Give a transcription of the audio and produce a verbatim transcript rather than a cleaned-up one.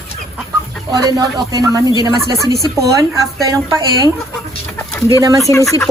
All in all, okay naman. Hindi naman sila sinisipon. After ng paeng, hindi naman sinisipon.